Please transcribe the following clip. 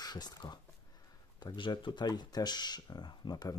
Wszystko. Także tutaj też na pewno.